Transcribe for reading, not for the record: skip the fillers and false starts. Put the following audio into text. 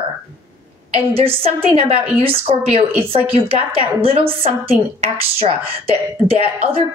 And there's something about you, Scorpio. It's like you've got that little something extra that other